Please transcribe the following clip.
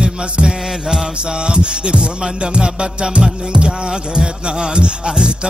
Them a smell of some. The poor man down a bottom and him can't get none. A little.